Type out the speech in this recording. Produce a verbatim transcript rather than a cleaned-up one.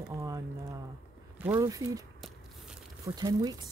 On uh, broiler feed for ten weeks.